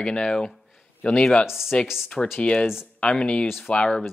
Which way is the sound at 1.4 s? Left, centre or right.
Centre.